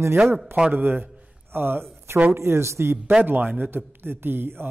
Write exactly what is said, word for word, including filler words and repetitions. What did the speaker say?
And then the other part of the uh, throat is the bedline that the, that the uh,